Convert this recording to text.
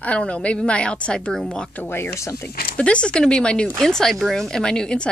I don't know, maybe my outside broom walked away or something. But this is going to be my new inside broom and my new inside